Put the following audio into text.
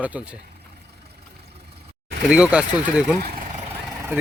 চলছে। এদিকেও কাজ চলছে দেখুন।